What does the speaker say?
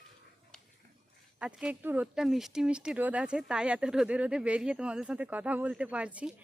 আজকে একটু রোদটা মিষ্টি মিষ্টি রোদ আছে, তাই এত রোদে রোদে বেরিয়ে তোমাদের সাথে কথা বলতে পারছি।